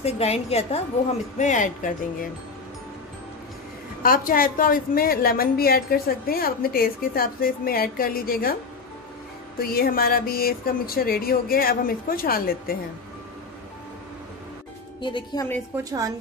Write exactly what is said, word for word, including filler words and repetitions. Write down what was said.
से ग्राइंड किया था वो हम इसमें ऐड कर देंगे। आप चाहे तो आप इसमें लेमन भी ऐड कर सकते हैं, आप अपने टेस्ट के हिसाब से इसमें ऐड कर लीजिएगा। तो ये हमारा भी ये इसका मिक्सचर रेडी हो गया है। अब हम इसको छान लेते हैं। ये देखिए हमने इसको छान।